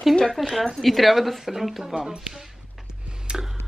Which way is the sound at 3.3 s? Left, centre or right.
Right.